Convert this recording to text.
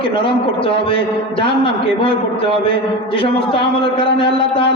নরম করতে হবে, জাহান্নামকে ভয় করতে হবে। যে সমস্ত আমলের কারণে আল্লাহ তাআলা।